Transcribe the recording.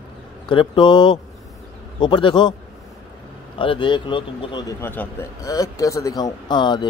Crypto ऊपर देखो, अरे देख लो, तुमको थोड़ा देखना चाहते हैं। कैसे दिखाऊं? हाँ देख।